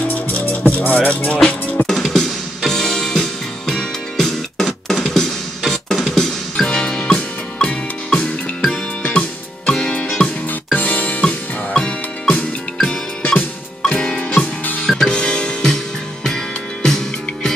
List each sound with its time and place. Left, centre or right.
0.1 s music: left
0.9 s music: left
1.9 s music: centre
9.7 s music: centre
13.2 s music: left
13.8 s music: centre
14.9 s music: centre